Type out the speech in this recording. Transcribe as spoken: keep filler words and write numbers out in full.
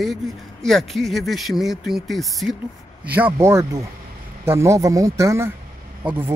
E aqui revestimento em tecido, já a bordo da nova Montana. Logo vou.